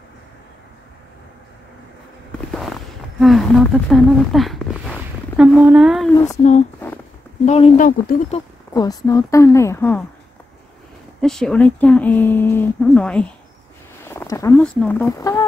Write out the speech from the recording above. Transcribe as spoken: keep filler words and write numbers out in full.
À, nó ta ta nó ta ta. Nằm mò ná, lu snow. Đâu lên đâu của tứ túc của snow tan lẻ hả? Thế chịu lấy chang e nó nói. Chắc ăn một snow đâu ta.